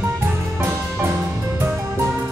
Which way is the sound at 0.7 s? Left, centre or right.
Right.